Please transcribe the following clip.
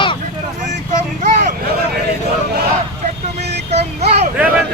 చెట్టు మీది కొంగ.